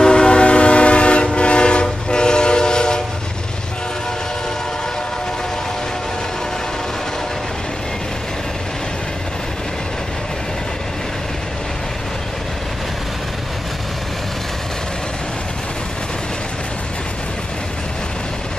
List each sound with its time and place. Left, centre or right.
0.0 s train: left